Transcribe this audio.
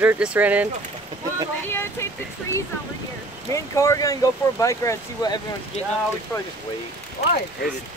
Dirt just ran in. Videotape the trees over here. Me and Carr are gonna go for a bike ride and see what everyone's getting up to. We should probably just wait. Why? Wait.